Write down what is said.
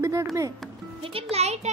Minute में। लेकिन light.